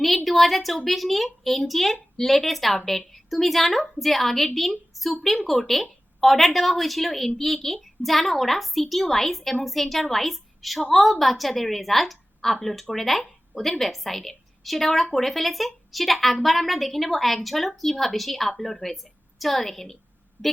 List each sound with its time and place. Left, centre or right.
0.3 s a woman's voice: centre
20.4 s speech: right